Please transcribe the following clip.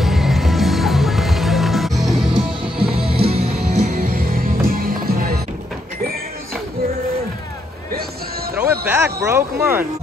Throw it back, bro. Come on.